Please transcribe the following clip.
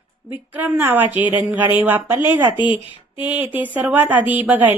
विक्रम नावाचे रणगाडे वापरले जाते, ते येथे सर्वात आधी बघायला.